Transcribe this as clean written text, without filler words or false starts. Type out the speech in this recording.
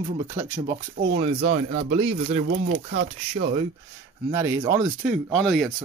From a collection box all on his own, and I believe there's only one more card to show, and that is, oh no, there's two. Oh no, yeah,